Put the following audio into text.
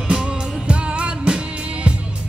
All about me.